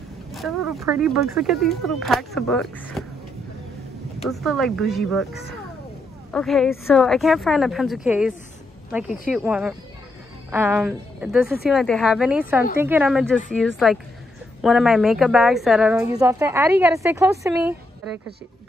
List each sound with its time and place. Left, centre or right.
0.3 s a woman's voice: centre
4.3 s a woman's voice: centre
6.3 s a woman's voice: centre